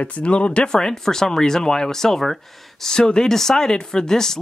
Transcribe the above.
It's a little different for some reason why it was silver. So they decided for this